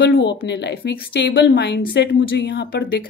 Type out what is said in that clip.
हो अपने लाइफ में, एक स्टेबल माइंडसेट मुझे यहाँ पर दिख।